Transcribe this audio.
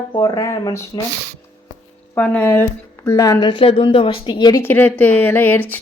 போடுறேன் மனுஷனு. பண்ண ஃபுல்லாக அந்த இடத்துல இது வந்து ஃபஸ்ட்டு எரிக்கிறது எல்லாம் எரிச்சு.